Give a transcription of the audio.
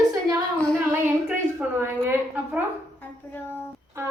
செஞ்சாலும் அவங்க வந்து நல்லா என்கரேஜ் பண்ணுவாங்க. அப்புறம்? அப்புறம்.